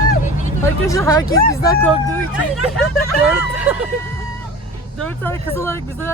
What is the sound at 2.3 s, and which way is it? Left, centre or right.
Speech, centre.